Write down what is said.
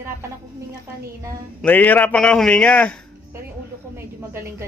Hirapan ako huminga kanina. Nahihirapan ka huminga. Pero yung ulo ko medyo magaling.